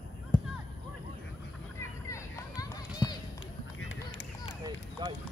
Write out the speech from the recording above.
Hey, guys.